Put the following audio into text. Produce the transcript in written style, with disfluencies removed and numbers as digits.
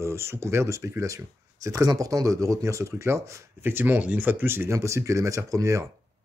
sous couvert de spéculation. C'est très important de retenir ce truc-là. Effectivement, je dis une fois de plus, il est bien possible que les matières premières